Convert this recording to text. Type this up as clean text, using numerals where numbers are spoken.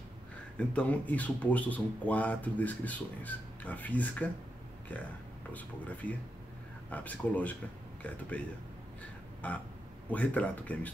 Então, isso posto são quatro descrições. A física, que é a prosopografia, a psicológica, que é a etopeia, o retrato, que é a